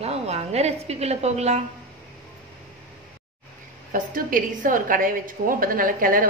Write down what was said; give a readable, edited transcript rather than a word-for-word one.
வாங்க ரெசிபிக்குள்ளே போகலாம். ஃபஸ்ட்டு பெருசாக ஒரு கடாயை வச்சுக்குவோம். அப்போ தான் நல்லா கிளற.